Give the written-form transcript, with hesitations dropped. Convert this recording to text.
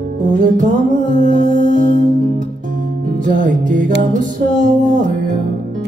오늘 밤은 혼자 있기가 무서워요.